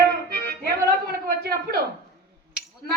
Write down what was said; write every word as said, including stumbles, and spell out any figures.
దేవలోకమునకు వచ్చినప్పుడు.